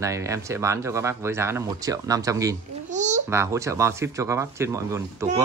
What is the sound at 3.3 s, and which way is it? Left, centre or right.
Speech, centre.